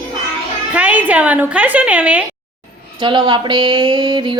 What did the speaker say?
ખાઈ જવાનું. ખાશો ને હવે? ચલો, હવે આપણે.